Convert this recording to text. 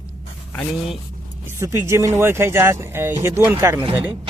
आणि सुपीक जमीन ओळखायचं हे दोन कारणं झाले.